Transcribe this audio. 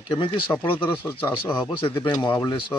କେମିତି ସଫଳତାର ଚାଷ ହେବ, ସେଥିପାଇଁ ମହାବଳେଶ୍ୱର।